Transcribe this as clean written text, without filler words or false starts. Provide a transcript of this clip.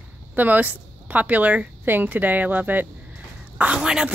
The most popular thing today. I love it. I want to